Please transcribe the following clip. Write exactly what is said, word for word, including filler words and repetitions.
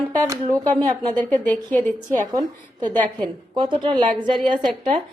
টার লুক আমি আপনাদেরকে দেখিয়ে দিচ্ছি এখন। তো দেখেন কতটা লাক্সারিয়াস একটা।